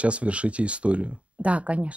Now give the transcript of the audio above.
Сейчас вершите историю. Да, конечно.